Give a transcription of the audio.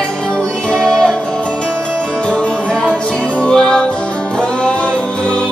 Hallelujah. Don't have to walk alone.